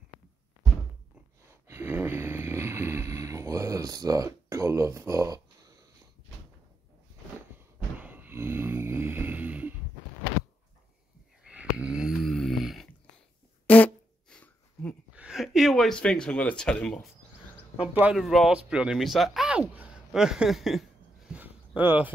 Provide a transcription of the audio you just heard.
Where's that Gulliver? He always thinks I'm going to tell him off. I blow the raspberry on him, he's like, ow! Oh,